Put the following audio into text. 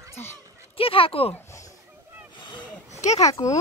के खाएको? के खाएको?